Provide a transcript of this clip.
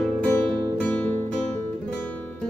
(no speech)